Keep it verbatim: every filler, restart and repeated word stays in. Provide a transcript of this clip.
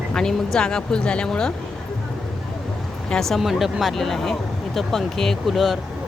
आणि मग जागा फुल झाल्यामुळं हे असा मंडप मारलेला आहे. इथं पंखे, कूलर.